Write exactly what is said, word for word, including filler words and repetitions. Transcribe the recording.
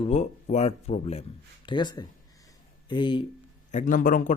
বলবো word problem, ঠিক আছে? এই এক নম্বর অঙ্ক।